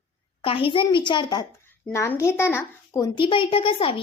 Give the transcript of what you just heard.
काही जण विचारतात, नाम घेताना कोणती बैठक असावी?